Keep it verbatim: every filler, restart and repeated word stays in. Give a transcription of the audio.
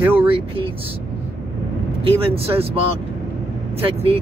Hill repeats, even says about technique.